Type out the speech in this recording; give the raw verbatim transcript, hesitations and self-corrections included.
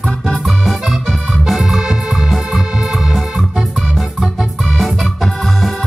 (no speech)